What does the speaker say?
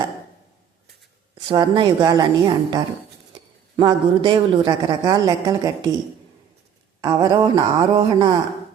స్వర్ణయుగాలని అంటారు. మా గురుదేవులు రకరకాల లెక్కలు కట్టి అవరోహణ ఆరోహణ.